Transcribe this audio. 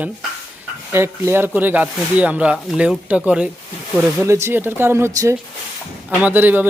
এক লেয়ার করে গাঁথনি দিয়ে আমরা লেআউটটা করে ফেলেছি। এটার কারণ হচ্ছে আমাদের এইভাবে।